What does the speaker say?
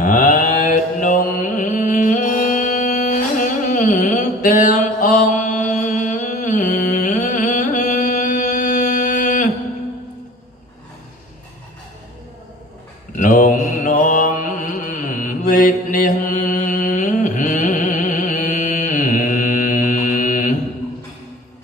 ហេតុនោះទាំងអង្គ នងនាំវិនាស។